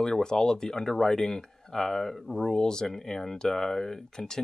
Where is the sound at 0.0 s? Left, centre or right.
Centre.